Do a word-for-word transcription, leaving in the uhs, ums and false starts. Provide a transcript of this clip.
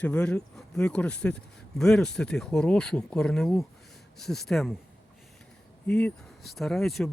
Використати, виростити хорошу корневу систему. І старається.